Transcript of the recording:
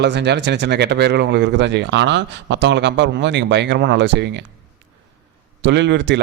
செஞ்சாலும் சின்ன சின்ன கெட்ட பெயர்கள் உங்களுக்கு இருக்க தான் செய்யும். ஆனால் மற்றவங்களை கம்பேர் பண்ணும்போது நீங்கள் பயங்கரமாக நல்லா செய்வீங்க. தொழில் விருத்தி.